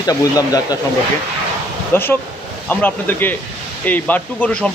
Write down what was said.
বুঝলাম জাতটা সম্পর্কে। দর্শক, আমরা আপনাদেরকে এই বাট্টু গরু।